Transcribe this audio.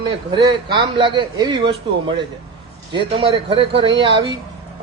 ઘરે કામ લાગે એવી વસ્તુઓ મળે છે, જે તમારે ખરેખર અહીંયા આવી.